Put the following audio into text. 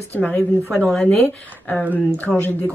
Qui m'arrive une fois dans l'année, quand j'ai des